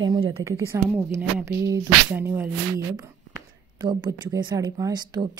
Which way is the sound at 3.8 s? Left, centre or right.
Centre.